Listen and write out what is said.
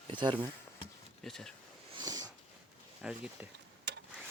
Yeter mi? Yeter. El gitti.